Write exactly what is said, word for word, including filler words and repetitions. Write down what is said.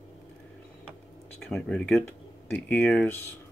It's come out really good. The ears.